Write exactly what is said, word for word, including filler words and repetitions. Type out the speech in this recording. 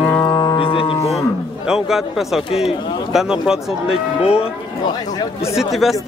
Bezerrinho bom. É um gado, pessoal, que tá numa produção de leite boa. E se tivesse